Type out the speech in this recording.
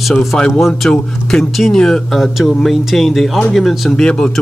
So if I want to continue to maintain the arguments and be able to